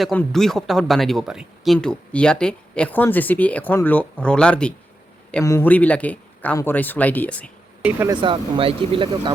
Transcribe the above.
কম 2 সপ্তাহত বনাই দিব পাৰে, কিন্তু ইয়াতে এখন জেচিবি, এখন ৰলাৰ দি এই মুহুৰীবিলাকে কাম কৰাই চলাই দি আছে। এইফালে চাওক, মাইকীবিলাকেও কাম।